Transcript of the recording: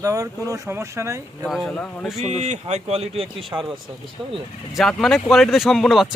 দেওয়ার কোনো সমস্যা নাই এবং মাশাআল্লাহ, অনেক খুবই হাই কোয়ালিটি একটি ষাঁড় বাচ্চা, বুঝতে পারলেন? জাত মানে কোয়ালিটিতে সম্পূর্ণ বাচ্চা।